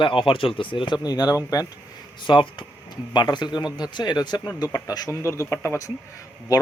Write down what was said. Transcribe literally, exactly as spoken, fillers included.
Offer চলতেছে। এটা হচ্ছে আপনার ইনার এবং pant soft butter সিল্কের মধ্যে হচ্ছে। এটা হচ্ছে আপনার দুপাট্টা, সুন্দর দুপাট্টা পাচ্ছেন বড়।